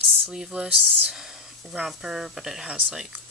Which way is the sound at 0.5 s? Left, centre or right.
Right.